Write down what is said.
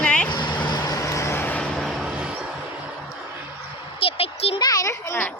ไหน เก็บไปกินได้นะอันนี้